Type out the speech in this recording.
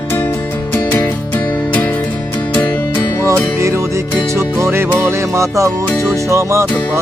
সমাজ বিরোধী কিছু করে বলে মাথা উঁচু সমাজ।